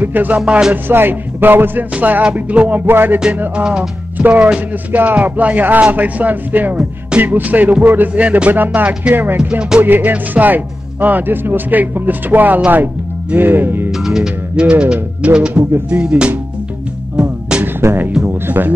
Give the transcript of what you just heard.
Because I'm out of sight. If I was in sight, I'd be glowing brighter than the stars in the sky, blind your eyes like sun staring. People say the world is ended, but I'm not caring. Clairvoyant insight. There's no escape from this twilight. Yeah, lyrical graffiti. This is fat, you know it's fat.